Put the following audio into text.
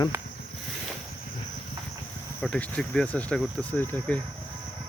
Stick দেওয়ার চেষ্টা করতেছে এটাকে।